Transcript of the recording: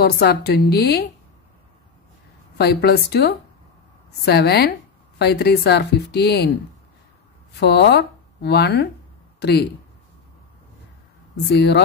4 are 20, 5 plus 2 7, 5 3 are 15, 4 1 3 0.